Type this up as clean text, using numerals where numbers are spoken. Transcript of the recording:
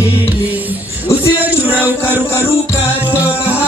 Usiwe chura ukarukaruka toka.